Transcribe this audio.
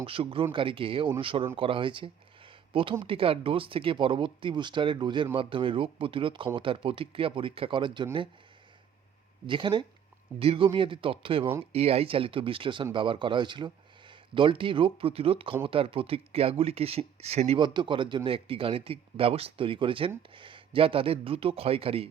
অংশগ্রহণকারীকে অনুসরণ করা হয়েছে প্রথম টিকার ডোজ থেকে পরবর্তী বুস্টারের ডোজের মাধ্যমে রোগ প্রতিরোধ ক্ষমতার প্রতিক্রিয়া পরীক্ষা করার জন্যে, যেখানে দীর্ঘমেয়াদী তথ্য এবং এআই চালিত বিশ্লেষণ ব্যবহার করা হয়েছিল। দলটি রোগ প্রতিরোধ ক্ষমতার প্রতিক্রিয়াগুলিকে শ্রেণীবদ্ধ করার জন্য একটি গাণিতিক ব্যবস্থা তৈরি করেছেন, যা তাদের দ্রুত ক্ষয়কারী।